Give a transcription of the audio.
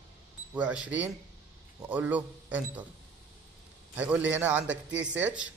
و20 وأقول له enter. هيقول لي هنا عندك TSH.